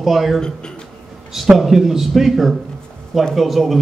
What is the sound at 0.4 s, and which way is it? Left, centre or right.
Speech, centre.